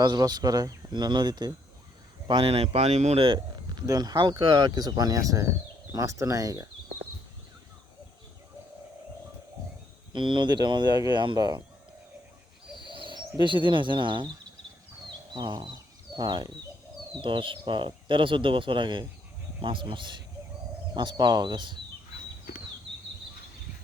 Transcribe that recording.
চাষবাস করে নদীতে। পানি নাই, পানি মুড়ে দেখুন হালকা কিছু পানি আছে, মাছ তো নাই। নদীটার মধ্যে আগে আমরা বেশি দিন হয়েছে না, হ্যাঁ প্রায় 10 বা 13-14 বছর আগে মাছ মারছি, মাছ পাওয়া গেছে।